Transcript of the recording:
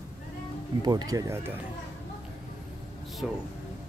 Import किया जाता है। सो।